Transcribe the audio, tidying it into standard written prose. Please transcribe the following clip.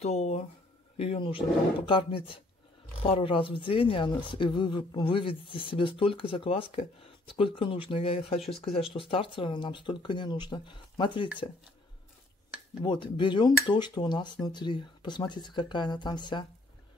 То ее нужно там покормить пару раз в день, и вы выведете себе столько закваски, сколько нужно. Я хочу сказать, что стартера нам столько не нужно. Смотрите, вот, берем то, что у нас внутри. Посмотрите, какая она там вся.